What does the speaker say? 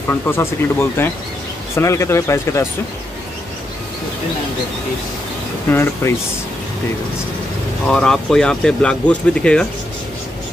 Frontosa सिकलेट बोलते हैं। सनल କେତେ भाई, प्राइस କେତେ ଆସୁଛି? 1500 piece. 1500 piece, ठीक है। और आपको यहाँ पे ब्लैक गोस्ट भी दिखेगा।